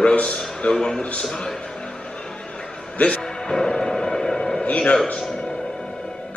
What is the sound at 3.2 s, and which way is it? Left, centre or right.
Music, centre.